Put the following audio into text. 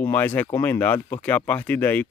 Mais recomendado, porque a partir daí,